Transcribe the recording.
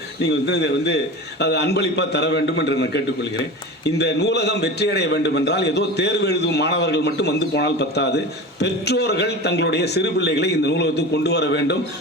நீங்கள் வந்து இதை வந்து அது அன்பளிப்பாக தர வேண்டும் என்று நான் கேட்டுக்கொள்கிறேன். இந்த நூலகம் வெற்றியடைய வேண்டும் என்றால் ஏதோ தேர்வு எழுதும் மாணவர்கள் மட்டும் வந்து போனால் பத்தாது. பெற்றோர்கள் தங்களுடைய சிறு பிள்ளைகளை இந்த நூலகத்துக்கு கொண்டு வர வேண்டும்.